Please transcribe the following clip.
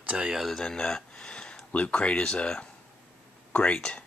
Tell you other than Loot Crate is a great.